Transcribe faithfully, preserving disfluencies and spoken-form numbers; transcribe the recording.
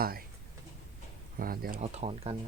มาเดี๋ยวเราถอนกัน